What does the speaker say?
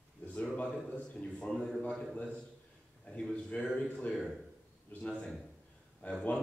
Is there a bucket list? Can you formulate a bucket list? And he was very clear. There's nothing. I have one